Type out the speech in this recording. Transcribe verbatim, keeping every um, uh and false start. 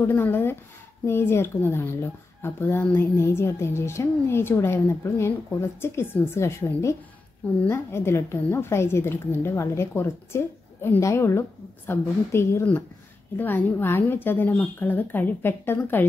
നല്ലത് നെയ്യ് ചേർക്കുന്നതാണല്ലോ. അപ്പോൾ ആ നെയ്യ് ചേർത്തതിന് ശേഷം നെയ്യ് ചൂടായി വന്നപ്പോൾ ഞാൻ കുറച്ച് കിസ്മിസ് കശുവണ്ടി ഒന്ന് ഇതിലിട്ടൊന്ന് ഫ്രൈ ചെയ്തെടുക്കുന്നുണ്ട്. വളരെ കുറച്ച് ഉണ്ടായുള്ളൂ, സംഭവം തീർന്ന്. ഇത് വാങ്ങി വാങ്ങി വെച്ചാൽ തന്നെ മക്കളത് കഴി പെട്ടെന്ന് കഴി.